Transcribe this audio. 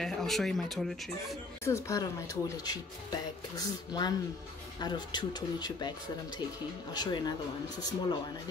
I'll show you my toiletries. This is part of my toiletry bag. This is one out of two toiletry bags that I'm taking. I'll show you another one. It's a smaller one. I